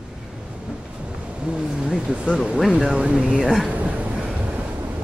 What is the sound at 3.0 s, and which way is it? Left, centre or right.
Speech, right.